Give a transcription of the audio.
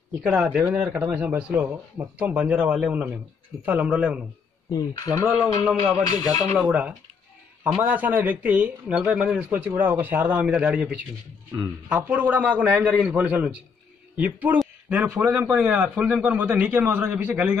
ఇక్కడ దేవేంద్ర కట్టమైసమ్మ బస్సులో మొత్తం బంజారా వాళ్ళే ఉన్నాం మేము, అంతా లంబడోలే ఉన్నాం. లంబడోలో ఉన్నాం కాబట్టి గతంలో కూడా అమ్మదాస్ అనే వ్యక్తి 40 మంది తీసుకొచ్చి కూడా ఒక శారదామ మీద దాడి చేయించింది. అప్పుడు కూడా మాకు న్యాయం జరిగింది పోలీసుల నుంచి. ఇప్పుడు నేను పూలు తెంపుకొని పోతే నీకేం అవసరం అని చెప్పేసి గలీ.